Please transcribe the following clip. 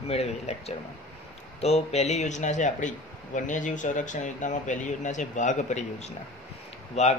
મેળવીએ લેક્ચરમાં. તો પહેલી યોજના છે આપણી વન્યજીવ સંરક્ષણ યોજનામાં પહેલી યોજના છે વાઘ પરિયોજના. વાઘ.